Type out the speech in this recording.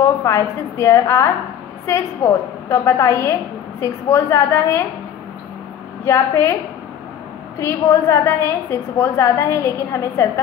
5 6, there are 6 ball. तो अब बताइए 6 बॉल ज़्यादा हैं या फिर 3 बॉल ज़्यादा हैं? 6 बॉल ज़्यादा हैं, लेकिन हमें सर्कल।